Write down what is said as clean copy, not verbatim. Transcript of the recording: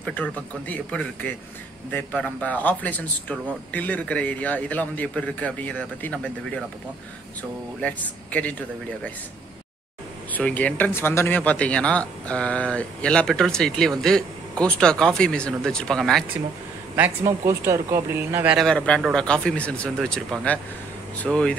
Petrol bunk வந்து எப்படி இருக்குது, இந்த இப்போ நம்ம ஆஃப் லைசன்ஸ் சொல்லுவோம், டில் இருக்கிற ஏரியா இதெல்லாம் வந்து எப்படி இருக்குது அப்படிங்கிறத பற்றி நம்ம இந்த வீடியோவில் பார்ப்போம். So let's get into the video guys. So இங்கே என்ட்ரன்ஸ் வந்தோடனே பார்த்தீங்கன்னா எல்லா பெட்ரோல் சைட்லேயும் வந்து Costa coffee machine வந்து வச்சுருப்பாங்க. மேக்ஸிமம் கோஸ்டா இருக்கும், அப்படி இல்லைன்னா வேறு வேறு பிராண்டோட காஃபி மிஷின்ஸ் வந்து வச்சுருப்பாங்க. ஸோ இது